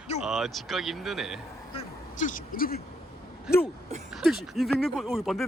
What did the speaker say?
아, 직각이 힘드네. 택시, 택시 인생 네컷. 어, 반대.